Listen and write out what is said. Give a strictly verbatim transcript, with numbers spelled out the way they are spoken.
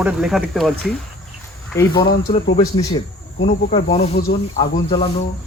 বোর্ডে লেখা দেখতে পাচ্ছি, এই বনাঞ্চলে প্রবেশ নিষেধ, কোনো প্রকার বনভোজন, আগুন জ্বালানো।